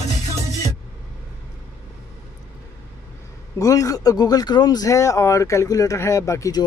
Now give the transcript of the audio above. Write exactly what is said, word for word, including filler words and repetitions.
Google Google chromes है और calculator है, बाकी जो।